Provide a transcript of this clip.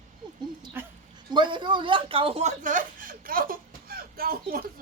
บ่ได้รู้เรื่องเกาหัวเลยเกาหัว.